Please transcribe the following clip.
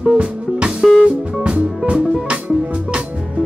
(no speech)